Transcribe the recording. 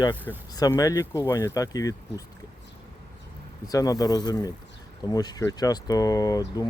Як саме лікування, так і відпустки. І це треба розуміти. Тому що часто думають,